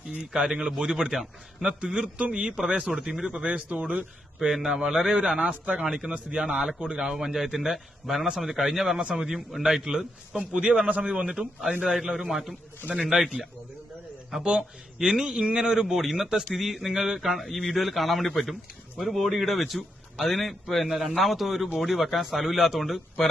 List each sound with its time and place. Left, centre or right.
0.1 s a man's voice: centre
2.1 s a man's voice: right
4.4 s a man's voice: centre
6.1 s speech: right
6.4 s a man's voice: centre
7.0 s a man's voice: centre
10.5 s a man's voice: right; by 13.3 s centre
14.3 s a man's voice: centre